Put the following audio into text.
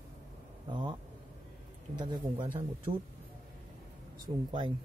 Đó, chúng ta sẽ cùng quan sát một chút xung quanh.